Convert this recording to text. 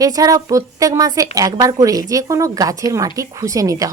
এছাড়াও প্রত্যেক মাসে একবার করে যে কোনো গাছের মাটি খুশে নিতে হবে।